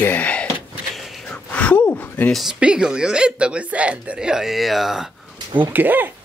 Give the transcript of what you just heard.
Whew, en spiegel, je weet toch, we zijn er. Ja. Oké.